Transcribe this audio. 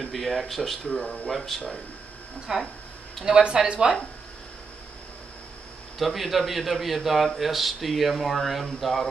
Can be accessed through our website. Okay. And the website is what? www.sdmrm.org.